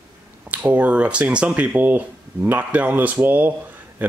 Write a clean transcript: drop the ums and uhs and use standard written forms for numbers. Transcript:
Or I've seen some people knock down this wall and